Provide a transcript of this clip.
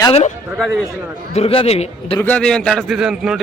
ಯಾವ್ದು? ದುರ್ಗಾದೇವಿ. ದುರ್ಗಾದೇವಿ ಅಂತ ಆಡಿಸ್ತಿದ್ದೆ ಅಂತ ನೋಡ್ರಿ.